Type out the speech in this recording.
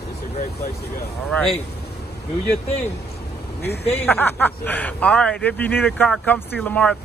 It's a great place to go. All right. Hey, do your thing. New baby. All right. If you need a car, come see Lamar.